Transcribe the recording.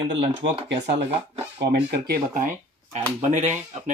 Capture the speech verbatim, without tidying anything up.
अंदर lunch box कैसा लगा कमेंट करके बताएं एंड बने रहें अपने।